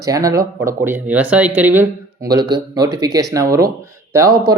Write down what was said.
சேனலில் போடக்கூடிய விவசாய கருவிகள் உங்களுக்கு நோட்டிஃபிகேஷனாக வரும். தேவைப்படுற.